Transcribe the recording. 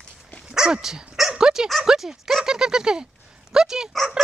Gucci, Gucci, Gucci, Gucci, Gucci.